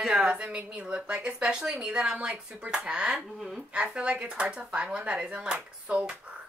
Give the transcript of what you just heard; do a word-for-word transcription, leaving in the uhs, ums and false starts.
Yeah. It doesn't make me look like, especially me that I'm like super tan. Mm-hmm. I feel like it's hard to find one that isn't like so.